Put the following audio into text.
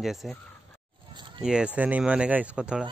जैसे ये ऐसे नहीं मानेगा, इसको थोड़ा।